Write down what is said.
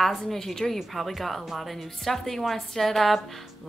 As a new teacher, you probably got a lot of new stuff that you want to set up, a